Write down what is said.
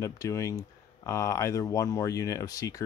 Up doing either one more unit of Seekers.